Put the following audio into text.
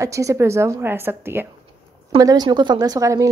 अच्छे से प्रिजर्व रह सकती है, मतलब इसमें कोई फंगस वगैरह भी नहीं।